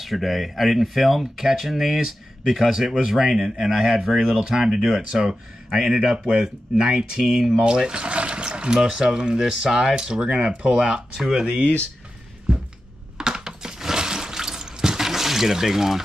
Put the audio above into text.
Yesterday, I didn't film catching these because it was raining and I had very little time to do it. So I ended up with 19 mullet, most of them this size. So we're going to pull out two of these. Get a big one.